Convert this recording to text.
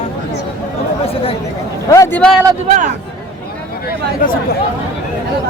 ও দিবা, এলা দিবা।